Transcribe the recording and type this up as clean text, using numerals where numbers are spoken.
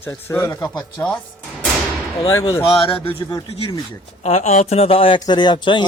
Böyle kapatacağız. Olay budur. Fare, böcü, börtü girmeyecek. Altına da ayakları yapacaksın.